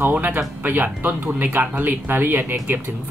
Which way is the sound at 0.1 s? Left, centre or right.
Right.